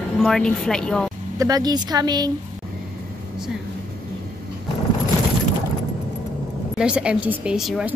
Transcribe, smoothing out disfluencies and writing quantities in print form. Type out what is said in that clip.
Morning flight, y'all. The buggy is coming. There's an empty space here.